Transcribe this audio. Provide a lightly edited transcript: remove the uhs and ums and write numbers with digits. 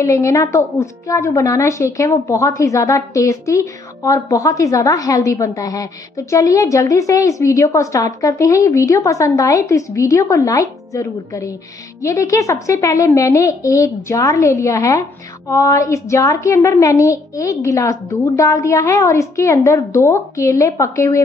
लेंगे ना तो उसका जो बनाना शेक है वो बहुत ही ज़्यादा टेस्टी और बहुत ही ज़्यादा हेल्दी बनता है। तो चलिए जल्दी से इस वीडियो को स्टार्ट करते हैं। ये वीडियो पसंद आए तो इस वीडियो को लाइक ज़रूर करें। ये देखिए, सबसे पहले मैंने एक जार ले लिया है और इस जार के अंदर मैंने एक गिलास दूध डाल दिया है और इसके अंदर 2 केले पके हुए।